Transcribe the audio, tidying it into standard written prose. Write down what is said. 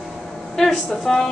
There's the phone.